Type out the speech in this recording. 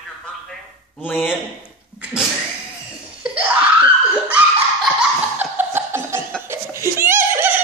Your first name? Lynn.